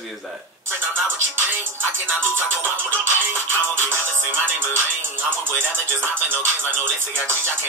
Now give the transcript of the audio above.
Is that? Friend, I'm not what you think. I cannot lose, I go out with a bang. I hope you never say my name in vain. I'm with whatever, just not for no games. I know they say I change, I can't.